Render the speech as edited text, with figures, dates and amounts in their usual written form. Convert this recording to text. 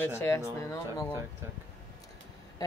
Величезне, но, мало. Так, так.